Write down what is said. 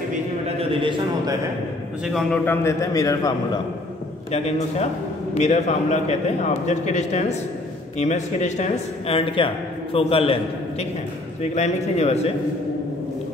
के बीच में बेटा जो रिलेशन होता है उसी को हम लोग टर्म देते हैं मिरर फार्मूला। क्या कहेंगे उसे आप? मिरर फार्मूला कहते हैं। ऑब्जेक्ट की डिस्टेंस, इमेज की डिस्टेंस एंड क्या, फोकल लेंथ, ठीक है। तो एक लाइन लिख लीजिए वैसे।